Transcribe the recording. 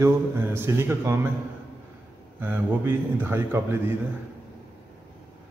जो सीलिंग का काम है वो भी इंतहाई काबिल दीद है।